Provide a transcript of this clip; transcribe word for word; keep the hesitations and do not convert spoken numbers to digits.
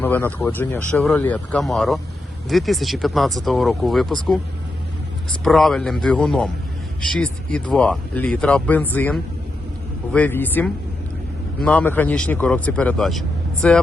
Нове надходження Chevrolet Camaro дві тисячі п'ятнадцятого року випуску з правильним двигуном шість і два літра, бензин V вісім на механічній коробці передач. Це